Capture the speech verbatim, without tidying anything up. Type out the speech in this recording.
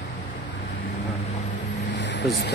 Biz.